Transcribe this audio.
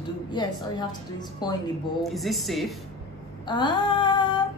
Yes, all you have to do is pour in the bowl. Is it safe?